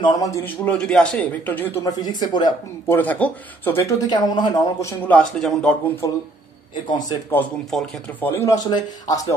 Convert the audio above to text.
Normal জিনিসগুলো যদি আসে, ভেক্টর যেহেতু তোমরা ফিজিক্সে পড়ে পড়ে থাকো, সো ভেক্টর থেকে আমার মনে হয় নর্মাল কোশ্চেনগুলো আসলে, যেমন ডট গুণফল এর কনসেপ্ট, ক্রস গুণফল, ক্ষেত্রফল, এগুলো আসলে আসলে।